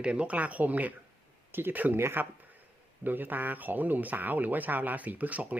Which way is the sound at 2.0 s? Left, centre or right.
Right.